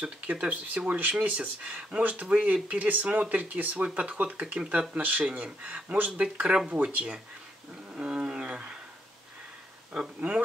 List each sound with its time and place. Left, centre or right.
0.0 s speech: right
3.7 s speech: right
7.9 s a sound: right